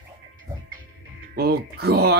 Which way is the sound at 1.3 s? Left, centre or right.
Right.